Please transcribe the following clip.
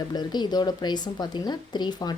இருக்குது. இதோட ப்ரைஸும் பார்த்தீங்கன்னா 340.